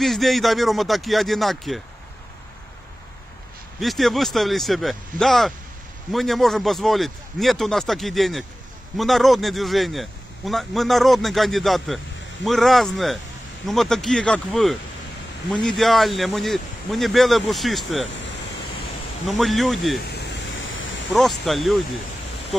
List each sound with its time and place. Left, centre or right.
0.0 s a man's voice: centre
3.8 s a man's voice: centre
18.0 s speech: left
19.2 s a man's voice: centre
20.0 s a sound: left
21.1 s a man's voice: centre